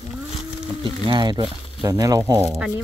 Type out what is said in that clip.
มันติดง่ายด้วย แต่เนี้ยเราห่อ อันนี้